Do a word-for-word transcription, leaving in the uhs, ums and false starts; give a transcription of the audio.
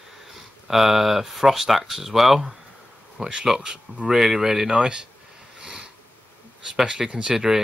Uh, Frost Axe as well, which looks really, really nice, especially considering.